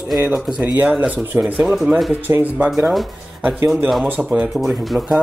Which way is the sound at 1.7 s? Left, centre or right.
Centre.